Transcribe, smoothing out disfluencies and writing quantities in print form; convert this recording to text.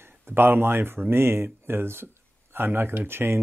The bottom line for me is I'm not going to change.